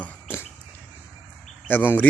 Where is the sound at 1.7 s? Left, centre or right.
Left.